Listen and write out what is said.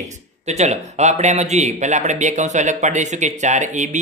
તો ચલો, હવે આપણે એમાં જોઈએ. પહેલાં આપણે બે કૌંસો અલગ પાડી દઈશું કે ચાર એ બી.